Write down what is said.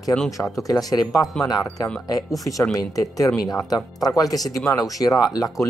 Che ha annunciato che la serie Batman Arkham è ufficialmente terminata. Tra qualche settimana uscirà la